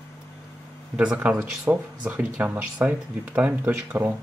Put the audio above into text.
Для заказа часов заходите на наш сайт viptime.ru.